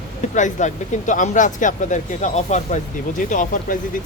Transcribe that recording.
Price লাগবে, কিন্তু আমরা আজকে আপনাদেরকে এটা অফার প্রাইস দিব। যেহেতু অফার প্রাইসে দিচ্ছি।